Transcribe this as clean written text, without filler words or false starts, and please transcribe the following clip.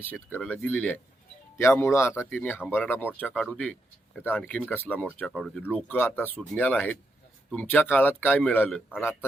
शेतकऱ्याला दिलेली आहे. त्यामुळं आता त्यांनी हंबरडा मोर्चा काढू दे, तर आणखीन कसला मोर्चा काढू दे, लोक आता सुज्ञान आहेत. तुमच्या काळात काय मिळालं आणि आता